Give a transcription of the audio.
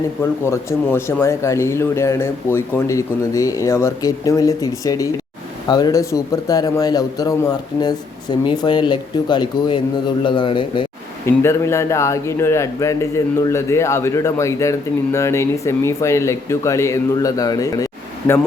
ഇപ്പോൾ കുറച്ച് മോശമായ കളിയിലൂടെയാണ് പോയിക്കൊണ്ടിരിക്കുന്നത്. അവർക്ക് ഏറ്റവും വലിയ തിരിച്ചടി അവരുടെ സൂപ്പർ താരമായ Lautaro Martinez semi final leg 2 കളിക്കുക എന്നതുള്ളതാണ്. ഇന്റർ മിലാന്റെ ആകെ ഒരു അഡ്വാൻറ്റേജ് എന്നുള്ളത് അവരുടെ മൈതാനത്തിൽ നിന്നാണ് ഇനി semi final leg 2 കളി എന്നുള്ളതാണ്.